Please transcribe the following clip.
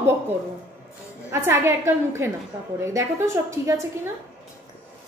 বক করো। আচ্ছা আগে এক গাল মুখে নাও, তারপরে দেখো তো সব ঠিক আছে কিনা।